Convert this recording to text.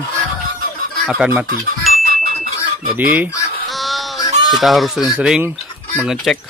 akan mati. Jadi kita harus sering-sering mengecek.